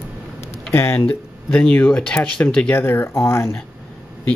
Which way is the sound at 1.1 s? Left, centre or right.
Centre.